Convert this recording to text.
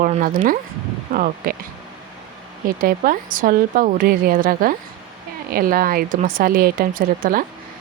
ಅದನ್ನು. ಓಕೆ, ಈ ಟೈಪ ಸ್ವಲ್ಪ ಹುರಿರಿ. ಅದ್ರಾಗ ಎಲ್ಲ ಇದು ಮಸಾಲೆ ಐಟಮ್ಸ್ ಇರುತ್ತಲ್ಲ.